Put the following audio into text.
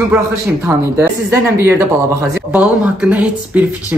Buraxılış imtahanı idi. Sizlərlə bir yerdə bala baxacağıq. Balım haqqında heç bir fikrim.